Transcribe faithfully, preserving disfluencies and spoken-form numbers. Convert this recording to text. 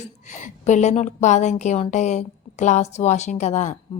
పెళ్ళైన వాళ్ళకి బాధ ఇంకేముంటాయి, క్లాత్స్ వాషింగ్ కదా.